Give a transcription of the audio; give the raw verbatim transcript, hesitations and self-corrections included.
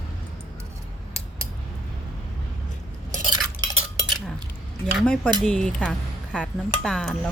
ค่ะยังไม่พอดีค่ะ ขาดน้ำตาลเรา